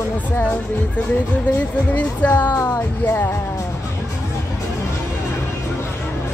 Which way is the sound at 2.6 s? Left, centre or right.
Left.